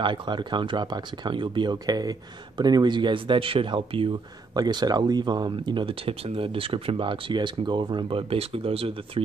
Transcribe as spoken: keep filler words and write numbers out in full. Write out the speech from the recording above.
iCloud account, Dropbox account, you'll be okay. But anyways, you guys, that should help you. Like I said, I'll leave um, you know, the tips in the description box so you guys can go over them. But basically, those are the three.